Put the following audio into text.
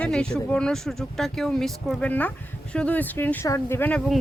এই সুবর্ণ সুযোগটা কেউ মিস করবেন না, শুধু স্ক্রিনশট দিবেন এবং।